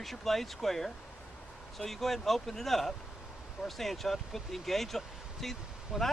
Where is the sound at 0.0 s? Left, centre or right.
Centre.